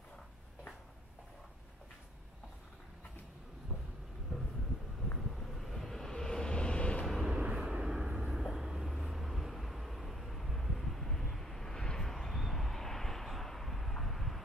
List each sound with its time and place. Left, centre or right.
4.3 s vehicle: centre
5.5 s vehicle: centre; by 7.1 s left
7.2 s vehicle: centre
8.3 s vehicle: centre